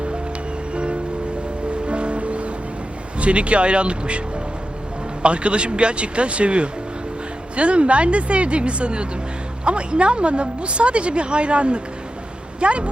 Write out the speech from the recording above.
Seninki hayranlıkmış. Arkadaşım gerçekten seviyor. Canım ben de sevdiğimi sanıyordum. Ama inan bana bu sadece bir hayranlık. Yani bu